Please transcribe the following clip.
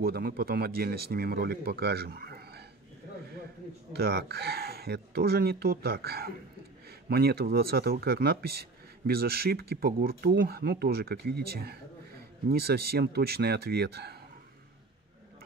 Года. Мы потом отдельно снимем ролик, покажем. Так, это тоже не то. Так, монета в 20 века, как надпись, без ошибки, по гурту. Ну, тоже, как видите, не совсем точный ответ.